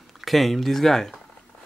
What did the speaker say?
came this guy.